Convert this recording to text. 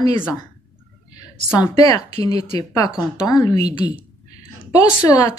Maison. Son père, qui n'était pas content, lui dit: Penseras.